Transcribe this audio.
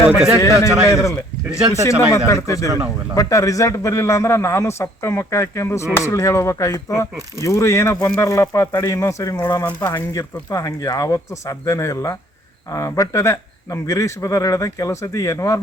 ಏನಿಲ್ಲ ಇದ್ರಲ್ಲಿ. ಖುಷಿಯಿಂದ ಮಾತಾಡ್ತಿದ್ದೀವಿ. ಬಟ್ ಆ ರಿಸಲ್ಟ್ ಬರ್ಲಿಲ್ಲ ಅಂದ್ರೆ ನಾನು ಸಪ್ತ ಮಕ್ಕ ಹಾಕೊಂಡು ಸುಳ್ಳು ಸುಳ್ಳು ಹೇಳಬೇಕಾಗಿತ್ತು. ಇವರು ಏನೋ ಬಂದಾರಲ್ಲಪ್ಪ, ತಡಿ ಇನ್ನೊಂದ್ಸರಿ ನೋಡೋಣ ಅಂತ ಹಂಗಿರ್ತತ್ತ. ಹಂಗೆ ಯಾವತ್ತೂ ಸಾಧ್ಯನೇ ಇಲ್ಲ. ಬಟ್ ಅದೇ ನಮ್ ಗಿರೀಶ್ ಬದರ್ ಹೇಳ್ದಂಗೆ ಕೆಲವು ಸತಿ.